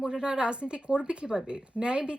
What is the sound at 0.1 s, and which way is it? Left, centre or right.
Speech, right.